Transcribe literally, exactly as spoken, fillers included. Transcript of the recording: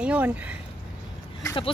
Ayun. Tapos.